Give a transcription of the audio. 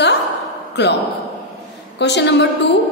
A clock. Question number 2.